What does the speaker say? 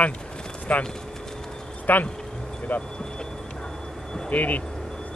Stand. Stand. Stand. Get up. Steady.